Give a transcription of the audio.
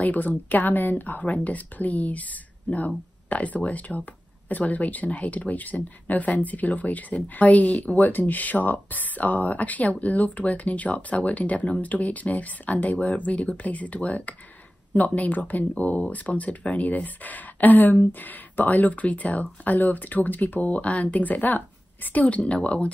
Labels on gammon are horrendous, please. No, that is the worst job. As well as waitressing. I hated waitressing. No offense if you love waitressing. I worked in shops. Actually, I loved working in shops. I worked in Debenhams, WH Smith's, and they were really good places to work. Not name dropping or sponsored for any of this. But I loved retail. I loved talking to people and things like that. Still didn't know what I wanted.